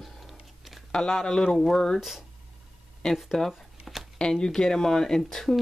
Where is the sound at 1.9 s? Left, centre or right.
Centre.